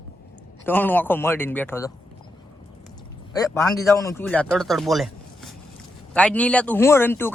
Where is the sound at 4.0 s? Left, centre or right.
Centre.